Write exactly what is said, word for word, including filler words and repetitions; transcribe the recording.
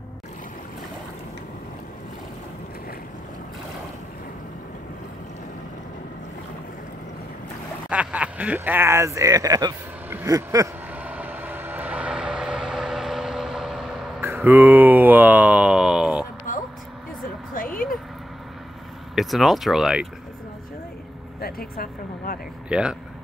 As if. Cool. Is it a boat? Is it a plane? It's an ultralight. It's an ultralight? That takes off from the water. Yeah.